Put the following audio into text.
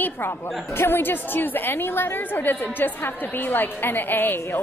Problem. Can we just choose any letters, or does it just have to be like an A?